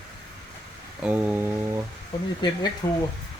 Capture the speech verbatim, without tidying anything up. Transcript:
โอ้ คนนี้เป็น เอ็กซ์ ทู.